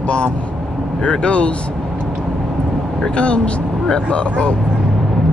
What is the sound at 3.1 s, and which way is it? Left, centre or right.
Speech, left.